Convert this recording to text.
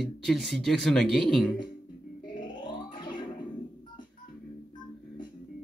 Chelsea Jackson again.